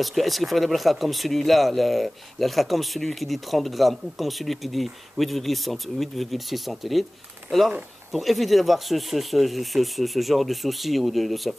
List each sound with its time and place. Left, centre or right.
0.0 s speech: centre
8.1 s speech: centre